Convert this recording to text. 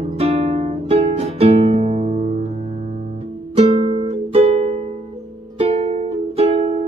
(no speech)